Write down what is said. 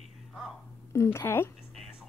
Oh. Okay.